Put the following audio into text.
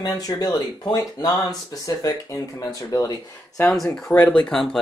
Incommensurability, point non-specific incommensurability. Sounds incredibly complex.